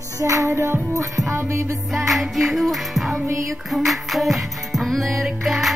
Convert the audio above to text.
Shadow, I'll be beside you, I'll be your comfort, I'm there to guide.